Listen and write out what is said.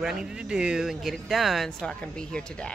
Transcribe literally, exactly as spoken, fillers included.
What I needed to do and get it done so I can be here today.